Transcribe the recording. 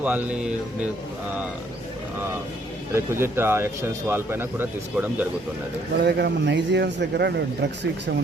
వాళ్ళని రెక్విజిట్ యాక్షన్స్ వాళ్ళపైన కూడా తీసుకోవడం జరుగుతున్నది. వాళ్ళ దగ్గర, నైజీరియన్స్ దగ్గర డ్రగ్స్.